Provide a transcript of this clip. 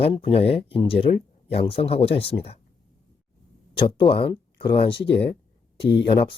분야의 인재를 양성하고자 했습니다. 저 또한 그러한 시기에 D연합.